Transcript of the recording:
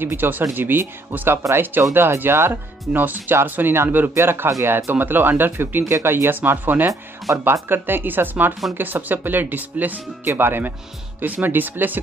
GB 64 GB उसका price 14,499 रुपया रखा गया है। तो मतलब अंडर 15K का यह स्मार्टफोन है। और बात करते हैं इस स्मार्टफोन के सबसे पहले डिस्प्ले के बारे में, तो इसमें डिस्प्ले।